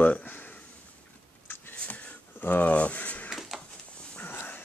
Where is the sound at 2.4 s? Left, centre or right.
Left.